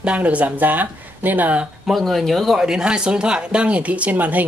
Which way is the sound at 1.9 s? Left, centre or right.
Centre.